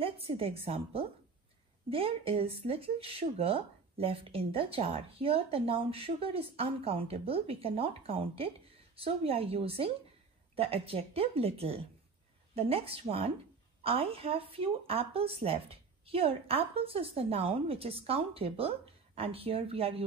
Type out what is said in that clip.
Let's see the example. There is little sugar left in the jar. Here the noun sugar is uncountable. We cannot count it. So we are using the adjective little. The next one, I have few apples left. Here apples is the noun which is countable, and here we are